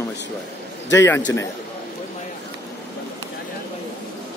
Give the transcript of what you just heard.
Namaha Shivaya. Jai Anjaneya.